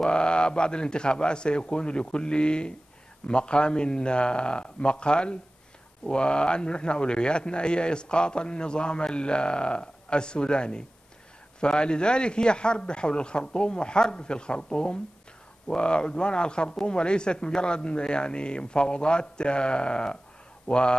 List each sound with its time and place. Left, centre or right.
0.0 s a man's voice: left